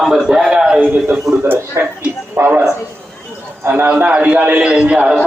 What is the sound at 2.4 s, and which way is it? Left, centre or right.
Speech, right.